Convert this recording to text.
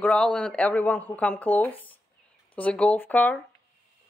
Growling at everyone who come close to the golf car.